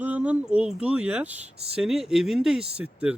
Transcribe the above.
Olduğu yer seni evinde hissettirdi.